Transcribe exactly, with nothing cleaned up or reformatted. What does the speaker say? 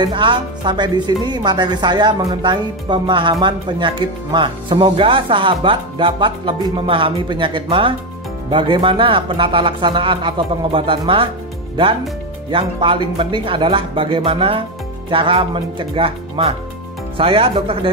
N A, sampai di sini materi saya mengenai pemahaman penyakit maag. Semoga sahabat dapat lebih memahami penyakit maag, bagaimana penata laksanaan atau pengobatan maag, dan yang paling penting adalah bagaimana cara mencegah maag. Saya Dokter.